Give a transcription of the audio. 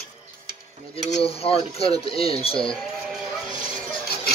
Get a little hard to cut at the end, so.